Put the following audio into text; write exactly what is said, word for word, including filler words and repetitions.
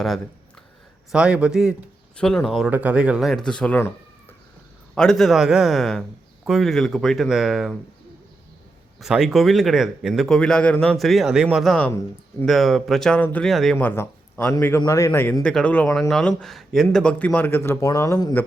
வராது. சாயை பற்றி சொல்லணும், அவரோட கதைகள்லாம் எடுத்து சொல்லணும். அடுத்ததாக கோவில்களுக்கு போயிட்டு, அந்த சாய் கோவில்னு கிடையாது, எந்த கோவிலாக இருந்தாலும் சரி, அதே மாதிரி தான் இந்த பிரச்சாரத்துலேயும் அதே மாதிரி தான். ஆன்மீகம்னாலே என்ன, எந்த கடவுளை வணங்கினாலும் எந்த பக்தி மார்க்கத்தில் போனாலும் இந்த.